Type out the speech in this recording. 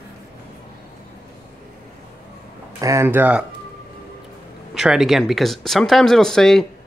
And try it again, because sometimes it'll say